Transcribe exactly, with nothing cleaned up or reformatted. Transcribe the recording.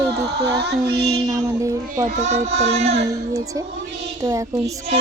এদিকে এখন আমাদের পতাকা উত্তোলন হয়ে গিয়েছে, তো এখন স্কুল।